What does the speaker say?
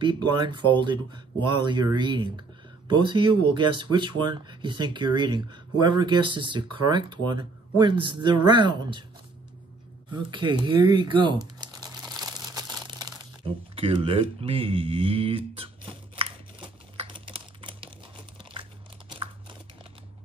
Be blindfolded while you're eating. Both of you will guess which one you think you're eating. Whoever guesses the correct one wins the round. Okay, here you go. Okay, let me eat.